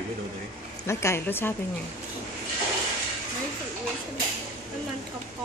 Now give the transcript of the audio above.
ไม่โดนเลย แล้วไก่รสชาติเป็นไง ไม่สุดเลยใช่ไหมมันกรอบ